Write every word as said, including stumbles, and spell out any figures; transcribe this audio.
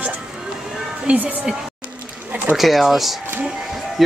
Okay, Alice.